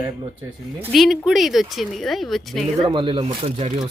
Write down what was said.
Type లో వచ్చేసింది. దీనికి కూడా ఇది వచ్చింది కదా, ఇవి వచ్చినాయి. దీనికి కూడా మళ్ళీ ఇలా మొత్తం జరి.